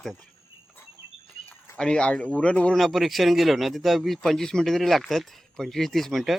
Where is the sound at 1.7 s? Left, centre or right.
Centre.